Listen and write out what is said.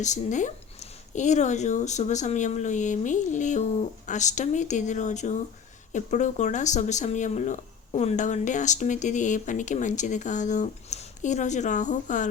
తెలిసిందే. ఈరోజు శుభ సమయంలో ఏమీ లేవు. అష్టమి తిథి రోజు ఎప్పుడూ కూడా శుభ సమయంలో ఉండవండి. అష్టమి తిథి ఏ పనికి మంచిది కాదు. ఈరోజు రాహుకాలం.